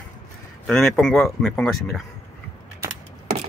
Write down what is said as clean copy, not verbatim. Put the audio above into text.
Entonces me pongo así, mira.